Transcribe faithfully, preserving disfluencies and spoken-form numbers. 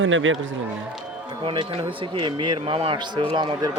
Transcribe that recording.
না বিয়ে করেছিলেন না? এখন এখানে হয়েছে কি, মেয়ের মামা আসছে হলো আমাদের।